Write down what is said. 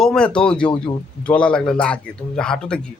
তো ওই যে ডলা লাগলে লাগে, তুমি যে হাঁটুতে কি?